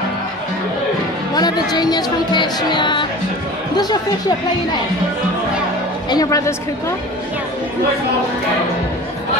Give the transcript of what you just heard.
One of the juniors from Cashmere. This is your first year playing, eh? Yeah. And your brother's Cooper? Yeah.